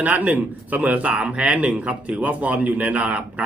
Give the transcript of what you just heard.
นะ 1 เสมอ 3 แพ้ 1 ครับ ถือว่าฟอร์มอยู่ในระดับก